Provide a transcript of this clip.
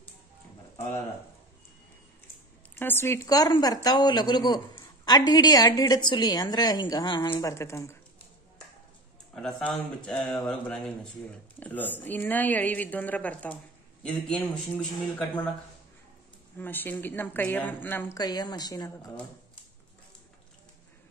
ಬರ್ತಾವಲ್ಲ. Sweet corn ಬರ್ತಾವ ಲಗು ಲಗು. ಅಡ್ಡ ಹಿಡಿ, ಅಡ್ಡ ಹಿಡದ್ ಸುಲಿ ಅಂದ್ರ ಹಿಂಗ, ಹಾ, ಹಂಗ ಬರ್ತೈತ ಹಂಗ. ರಸ ಒಂದ್ ಬಿಚ್ಚ ಹೊರಗೆ ಬರಂಗಿಲ್ಲ ನಶಿ ಚಲೋ. ಇನ್ನ ಎಳಿವಿದ್ದು ಅಂದ್ರ ಬರ್ತಾವ. ಇದಕ್ಕೇನು ಮಷಿನ್ ಮಿಷಿನ್ ಇಲ್ಲಿ ಕಟ್ ಮಾಡಕ್? ಮಷಿನ್ ನಮ್ಮ ಕೈಯ ಮಷಿನ್ ಅದಕ್ಕ.